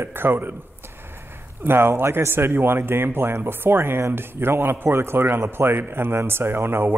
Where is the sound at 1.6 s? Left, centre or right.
Right.